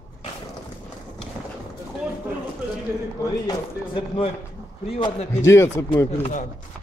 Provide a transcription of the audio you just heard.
Видел? Цепной привод на Где цепной привод?